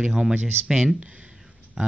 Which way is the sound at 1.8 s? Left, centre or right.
Centre.